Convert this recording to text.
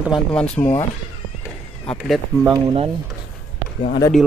Teman-teman semua, update pembangunan yang ada di